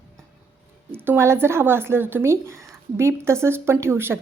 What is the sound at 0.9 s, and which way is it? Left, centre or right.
Speech, right.